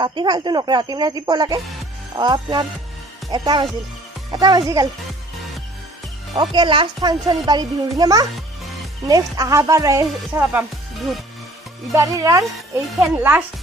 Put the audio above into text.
ৰাতি ফাল্টু নকৰে, ৰাতি মানে ৰাতিপুৱালৈকে। আপোনাৰ 1 বাজিল, 1 বাজি গ'ল। Okay, last function ইবাৰী বিহুৰ মা। নেক্সট অহাবাৰ চাব পাম বিহুত। ইবাৰী ৰান এইখন লাষ্ট।